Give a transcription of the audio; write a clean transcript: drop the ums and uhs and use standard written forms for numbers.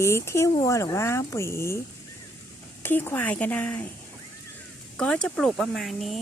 ขี้วัวหรือว่าปุ๋ย ขี้ควายก็ได้ ก็จะปลูกประมาณนี้